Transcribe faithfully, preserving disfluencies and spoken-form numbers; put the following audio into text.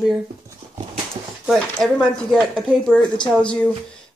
Beer. But every month you get a paper that tells you.